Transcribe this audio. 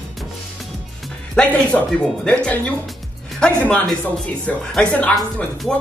Let me tell you something, woman. They're telling you. I see man this house here, so I said August 24th.